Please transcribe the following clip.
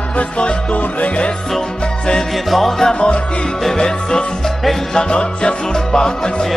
Estoy tu regreso, sediento de amor y de besos, en la noche azul bajo el cielo.